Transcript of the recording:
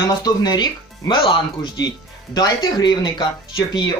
На наступний рік Меланку ждіть. Дайте гривника, щоб її.